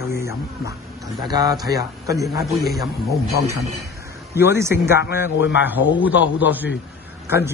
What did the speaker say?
有嘢飲嗱，同大家睇下，跟住嗌杯嘢飲，唔好唔幫襯。以我啲性格咧，我會買好多好多書，跟住。